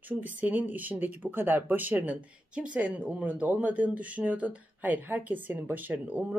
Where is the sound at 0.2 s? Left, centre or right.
Centre.